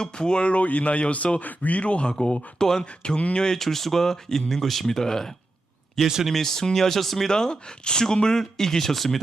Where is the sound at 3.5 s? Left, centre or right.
Centre.